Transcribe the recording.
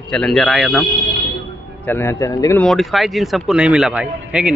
Challenger आए एकदम challenger, लेकिन मॉडिफाइड जीन्स हमको नहीं मिला भाई, है कि।